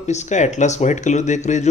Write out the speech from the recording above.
इसका Atlas white colour देख रहे हैं जो।